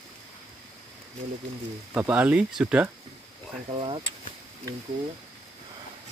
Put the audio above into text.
Milih pundi? Bapak Ali sudah? Sengkelat, minggu.